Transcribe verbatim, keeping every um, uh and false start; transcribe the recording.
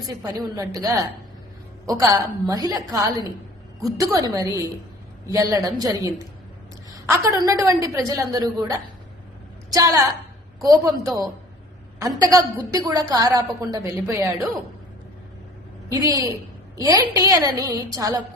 పని ఉన్నట్టుగా ఒక మహిళ కాలుని గుద్దుకొని మరీ వెళ్ళడం జరిగింది. అక్కడ ఉన్నటువంటి ప్రజలందరూ కూడా చాలా కోపంతో, అంతగా గుద్ది కూడా కారు ఆపకుండా వెళ్ళిపోయాడు, ఇది ఏంటి అనని చాలా.